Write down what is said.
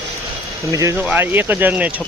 તમે જોઈશો, આ 1000.